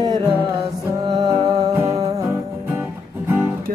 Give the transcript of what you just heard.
Rasa.